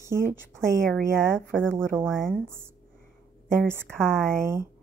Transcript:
Huge play area for the little ones. There's Kai.